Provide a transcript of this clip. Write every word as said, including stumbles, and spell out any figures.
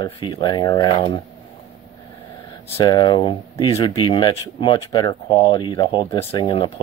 Feet laying around. So these would be much, much better quality to hold this thing into place.